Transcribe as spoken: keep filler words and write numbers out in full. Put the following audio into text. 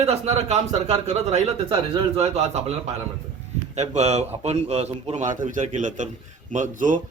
असणारं काम सरकार करत राहिलं, त्याचा रिझल्ट जो आहे तो आज आपल्याला पाहायला मिळतोय. साहेब, अ, आपण अ, संपूर्ण मराठा विचार केला तर मग जो.